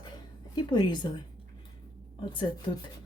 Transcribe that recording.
І порізали. Оце тут.